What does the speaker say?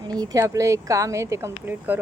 आणि इथे आपलं एक काम आहे, ते कम्प्लीट करू.